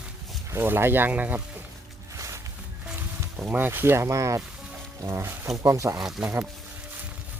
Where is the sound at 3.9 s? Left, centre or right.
Right.